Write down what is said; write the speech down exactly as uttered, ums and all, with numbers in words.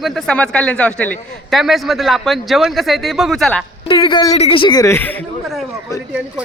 कोणतं समाज कल्याणचं हॉस्टेल आहे. त्या मेसमधलं आपण जेवण कसं आहे ते बघू चला. क्वालिटी कशी करे?